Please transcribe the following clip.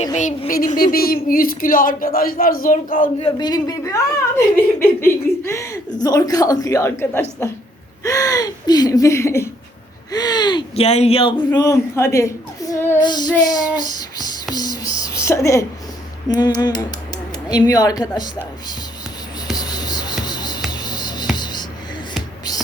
Bebeğim, benim bebeğim 100 kilo arkadaşlar, zor kalkıyor. Benim bebeğim, benim bebeğim zor kalkıyor arkadaşlar. Benim bebeğim. Gel yavrum hadi. Hadi. Emiyor arkadaşlar.